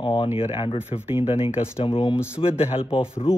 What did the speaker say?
On your Android 15 running custom ROMs with the help of root.